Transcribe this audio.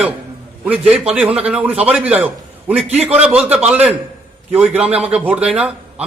উনি যেই পার্টি হন না কেন, উনি সবারই বিধায়ক। উনি কি করে বলতে পারলেন কি ওই গ্রামে আমাকে ভোট দেয় না?